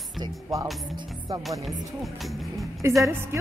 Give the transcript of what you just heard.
Whilst someone is talking. Is that a skill?